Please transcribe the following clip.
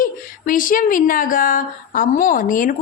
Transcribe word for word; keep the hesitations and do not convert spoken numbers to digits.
విషయం విన్నాగా అమ్మో నేను.